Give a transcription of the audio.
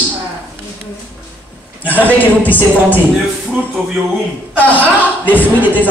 Je veux que vous puissiez compter The fruit of your womb. Les fruits de tes